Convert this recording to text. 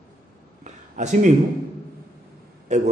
Asimismo, el